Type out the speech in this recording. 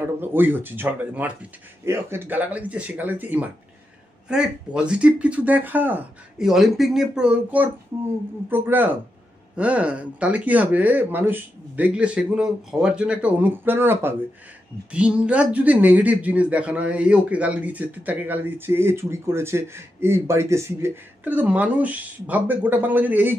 ওই হচ্ছে ঝগড়া, মারপিট, এ ওকে গালাগালি দিচ্ছে, সে গালাগালি দিচ্ছে, এই মারপিট। আরে পজিটিভ কিছু দেখা, এই অলিম্পিক নিয়ে কর প্রোগ্রাম, হ্যাঁ, তাহলে কি হবে, মানুষ দেখলে সেগুলো হওয়ার জন্য একটা অনুপ্রেরণা পাবে। দিনরাত যদি নেগেটিভ জিনিস দেখানো হয়, এ ওকে গালি দিচ্ছে, তাকে গালি দিচ্ছে, এ চুরি করেছে, এই বাড়িতে সিবিআই, তাহলে তো মানুষ ভাববে গোটা বাংলা জুড়ে এই।